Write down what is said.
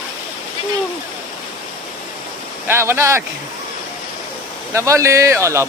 Ah, manag. Nak balik. Alamak.